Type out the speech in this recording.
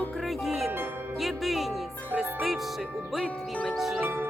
Україну, єдині, схрестивши у битві мечі.